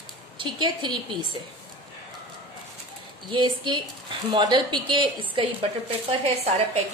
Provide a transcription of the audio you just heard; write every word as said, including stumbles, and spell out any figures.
ठीक है, three piece है। ये इसकी मॉडल पिक है, इसका ये बटर पेपर है, सारा पैकिंग।